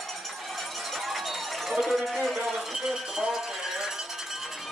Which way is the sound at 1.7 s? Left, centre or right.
Centre.